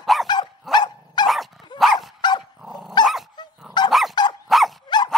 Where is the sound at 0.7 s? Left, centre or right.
Left.